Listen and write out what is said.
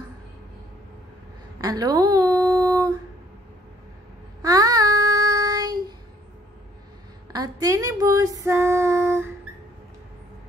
Hello. Hi. Atene Bursa.